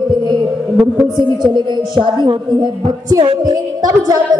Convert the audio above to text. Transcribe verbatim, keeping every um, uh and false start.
हैं, गुरुकुल से भी चले गए, शादी होती है, बच्चे होते हैं, तब जाकर।